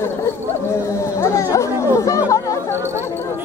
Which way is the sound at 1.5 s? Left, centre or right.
Left.